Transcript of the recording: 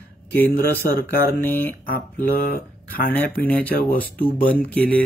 केंद्र सरकारने आपलं खाण्यापिण्याच्या वस्तू बंद केले.